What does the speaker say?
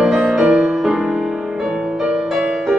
(no speech)